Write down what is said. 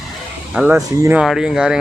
നല്ല സീനും ആടിയും കാര്യങ്ങളും.